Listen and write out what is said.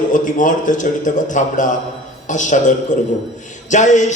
অতিমর্ত চরিত কথা আমরা আস্বাদন করব। যাই।